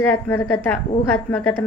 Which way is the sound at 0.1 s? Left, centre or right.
Centre.